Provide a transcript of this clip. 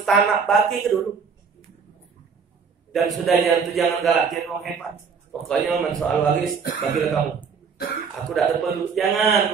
Tanah, bagike dulu. Dan sudah nian tu jangan galak jadi wong hebat. Pokoknyo men soal waris, bagilah kamu. Aku dak perlu. Jangan.